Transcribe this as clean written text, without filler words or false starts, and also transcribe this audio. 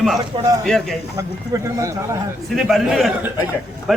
కూడా గుర్తుపెట్టిన చాలా శ్రీ బరిణి గారు.